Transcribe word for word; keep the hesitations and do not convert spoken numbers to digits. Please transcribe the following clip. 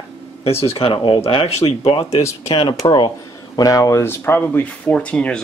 This is kind of old. I actually bought this can of Pearl when I was probably fourteen years